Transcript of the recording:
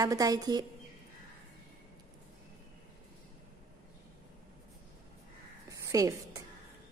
बताई थी? फिफ्थ।